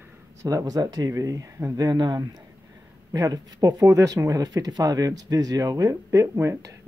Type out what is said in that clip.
So that was that TV. And then we had, before this one, we had a 55-inch Vizio. It went.